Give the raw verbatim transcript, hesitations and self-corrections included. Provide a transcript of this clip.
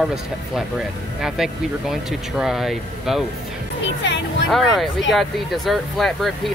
Harvest flatbread. I think we were going to try both. Pizza and one All right, we got the dessert flatbread pizza.